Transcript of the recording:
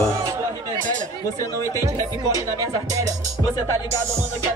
Sua rima é velha, você não entende, rap corre nas minhas artérias. Você tá ligado, mano, que